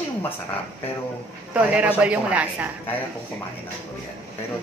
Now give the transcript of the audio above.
Yung masarap, pero tolerable yung lasa. Kaya kong kumain ng durian. Pero